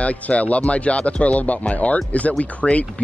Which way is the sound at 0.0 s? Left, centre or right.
Left.